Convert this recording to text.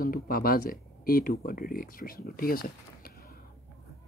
পাবা যে এইটো কোৱাড্ৰেটিক এক্সপ্ৰেশ্যনটো, ঠিক আছে।